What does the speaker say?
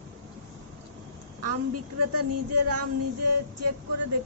আম বিক্রেতা নিজের আম নিজে চেক করে।